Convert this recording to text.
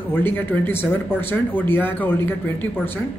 Holding है 27% और DII का होल्डिंग है 20%।